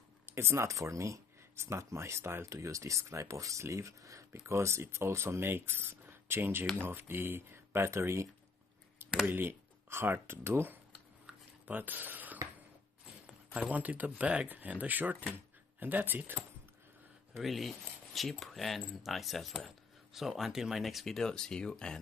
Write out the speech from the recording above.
It's not for me. It's not my style to use this type of sleeve because it also makes changing of the battery really hard to do. But I wanted the bag and the shorty, and that's it. Really cheap and nice as well. So until my next video, see you and